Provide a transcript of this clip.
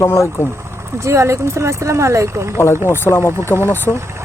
আসসালামু আলাইকুম। জি, ওয়ালাইকুম সালাম। আসসালামু আলাইকুম। ওয়ালাইকুম আসসালাম। আপু কেমন আছো?